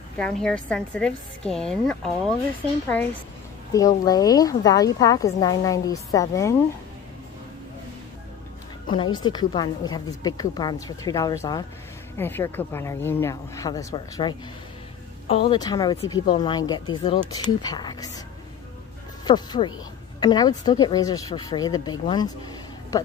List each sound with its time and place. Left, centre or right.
0.2 s a woman's voice: centre
8.9 s a woman's voice: centre
19.2 s a woman's voice: centre